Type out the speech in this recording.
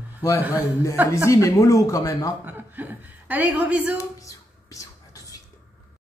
Ouais, allez-y, mais mollo quand même, hein. Allez, gros bisous. Bisous, bisous, à tout de suite.